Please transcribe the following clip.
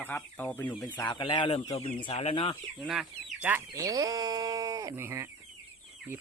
ครับโตเป็นหนุ่มเป็นสาวกันแล้วเริ่มโตเป็นหนุ่มเป็นสาวแล้วเนาะนี่นะจ๊ะเอ๊ นี่ฮะ มี